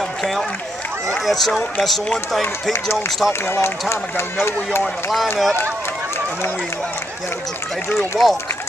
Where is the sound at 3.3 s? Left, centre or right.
Left.